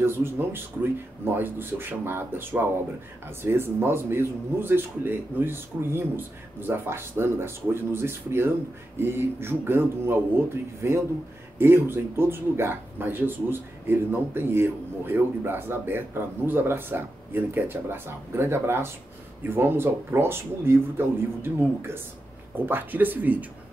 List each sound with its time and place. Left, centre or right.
0.0 s speech: right